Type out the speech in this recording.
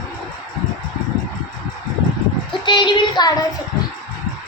तो teddy milk काढायचं का?